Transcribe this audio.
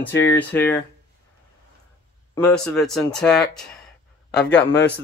Interiors here. Most of it's intact. I've got most of